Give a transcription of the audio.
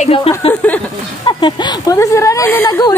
Wala si Rana na nag.